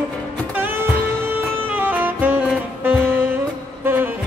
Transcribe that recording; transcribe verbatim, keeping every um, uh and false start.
(no speech)